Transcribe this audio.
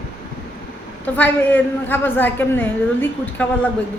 তো 5 খাবার যায় কেমনে? লিকুইড খাবার লাগবে।